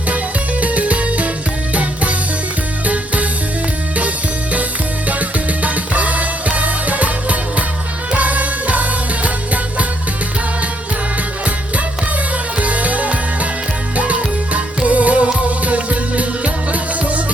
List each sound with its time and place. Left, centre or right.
0.6 s music: right
5.0 s music: right
12.5 s music: right